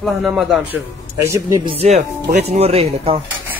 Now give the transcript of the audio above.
هنا مدام، شوف عجبني بزاف، بغيت نوريه لك. ها.